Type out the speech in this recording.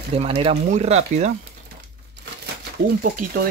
De manera muy rápida un poquito de